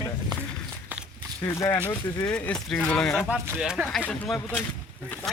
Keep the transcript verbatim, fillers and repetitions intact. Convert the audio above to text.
দেখেন উঠতেছি স্প্রিং দোলাঙে। সময় বোধহয়।